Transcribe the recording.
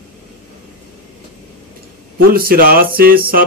पुल सिरात से सब।